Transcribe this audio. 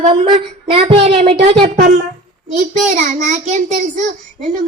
అమ్మ, నా పేరేమిటో చెప్పమ్మా. నీ పేరా? నాకేం తెలుసు, నన్ను.